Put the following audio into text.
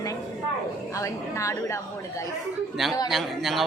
അവൻ നാട് വിടാൻ പോണ് ഗൈസ്. ഞങ്ങ.